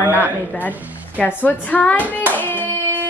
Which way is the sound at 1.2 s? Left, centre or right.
Centre.